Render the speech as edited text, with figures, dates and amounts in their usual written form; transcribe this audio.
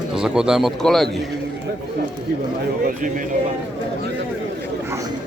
To zakładałem od kolegi.